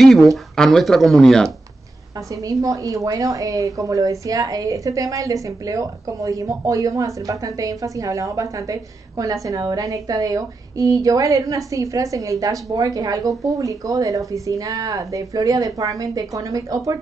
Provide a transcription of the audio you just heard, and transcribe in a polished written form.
A nuestra comunidad. Asimismo, y bueno, como lo decía, este tema del desempleo, como dijimos, hoy vamos a hacer bastante énfasis, hablamos bastante con la senadora Annette Taddeo, y yo voy a leer unas cifras en el dashboard, que es algo público de la oficina de Florida Department de Economic.